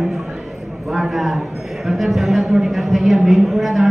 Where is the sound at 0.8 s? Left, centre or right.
Centre.